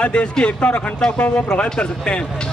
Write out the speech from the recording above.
देश की एकता और अखंडता को वो प्रभावित कर सकते हैं।